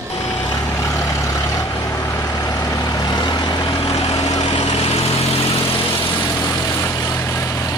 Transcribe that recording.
(no speech)